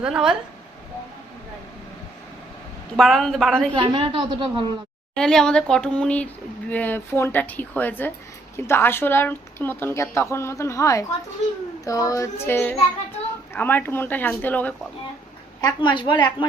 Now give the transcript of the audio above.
না বল, বাড়ানো বাড়া দেখি। ক্যামেরাটা অতটা ভালো লাগে। ফাইনালি আমাদের কটুমুনির ফোনটা ঠিক হয়েছে, কিন্তু আসল আর কি মতন কি আর তখন মতন হয়। তো হচ্ছে আমার একটু মনটা শান্তি হলো। ওকে এক মাস বল, এক মাস।